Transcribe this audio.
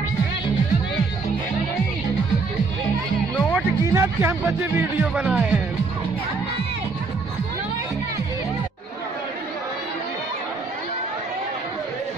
Note गिनत के हम बच्चे वीडियो बनाए हैं।